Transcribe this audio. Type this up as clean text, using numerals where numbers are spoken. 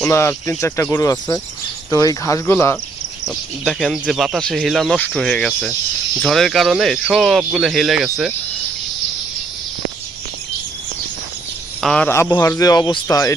ওনার 3-4টা গরু আছে। তো এই ঘাসগুলা দেখেন যে বাতাসে হেলা নষ্ট হয়ে গেছে, ঝড়ের কারণে সবগুলো হেলে গেছে। আর আবহাওয়ার যে অবস্থা,